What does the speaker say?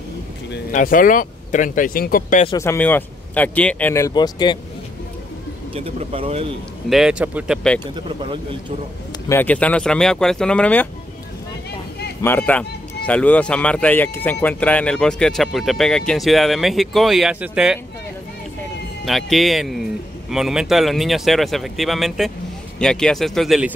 A solo 35 pesos, amigos. Aquí en el bosque. ¿Quién te preparó el de Chapultepec? ¿Quién te preparó el churro? Mira, aquí está nuestra amiga. ¿Cuál es tu nombre, amiga? Marta. Marta. Saludos a Marta. Ella aquí se encuentra en el bosque de Chapultepec, aquí en Ciudad de México. Y hace este... Aquí en Monumento de los Niños Héroes, efectivamente. Y aquí hace estos deliciosos.